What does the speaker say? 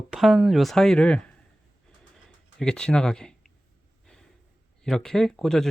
판 요 사이를 이렇게 지나가게 이렇게 꽂아주시면.